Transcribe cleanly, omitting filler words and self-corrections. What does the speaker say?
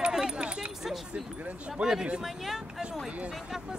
Tenho seis filhos. Trabalho de manhã à noite. Vem cá fazer.